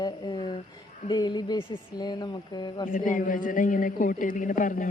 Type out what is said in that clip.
Daily ബേസിസിൽ നമുക്ക് കുറച്ച് ദൈവവചനം ഇങ്ങനെ കോട്ട് ചെയ്ത് ഇങ്ങനെ പറഞ്ഞു.